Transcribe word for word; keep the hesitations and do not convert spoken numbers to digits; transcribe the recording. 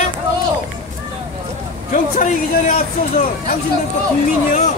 경찰이기 전에 앞서서 당신들도 국민이요.